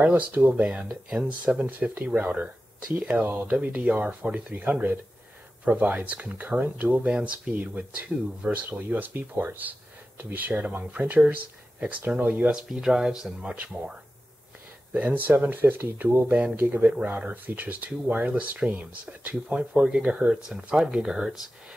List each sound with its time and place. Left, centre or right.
0.0 s speech: right
12.5 s speech: centre
15.0 s speech: right; by 21.4 s centre